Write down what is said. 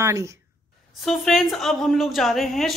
So friends, अब हम लोग जा रहे हैं।